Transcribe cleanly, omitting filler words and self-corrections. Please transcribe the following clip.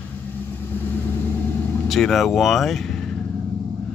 Do you know why?